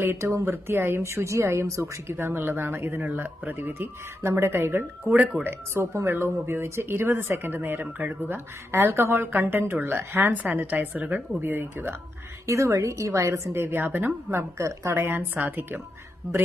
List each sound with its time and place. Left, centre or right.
0.2 s speech: right
5.1 s speech: right
5.8 s speech: right
10.3 s speech: right
12.4 s speech: right
14.3 s speech: right